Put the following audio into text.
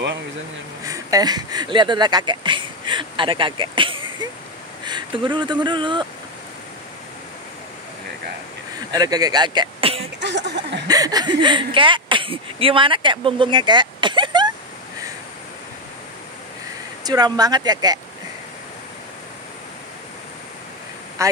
Doang bisanya. Lihat ada kakek. Ada kakek. Tunggu dulu, tunggu dulu. Kakek. Ada kakek-kakek. Kek, gimana kek punggungnya kek? Curam banget ya kek.